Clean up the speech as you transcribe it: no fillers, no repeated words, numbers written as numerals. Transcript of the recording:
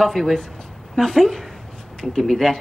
Coffee with? Nothing. And give me that.